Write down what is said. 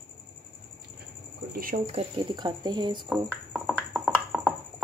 को dish out करके दिखाते हैं इसको।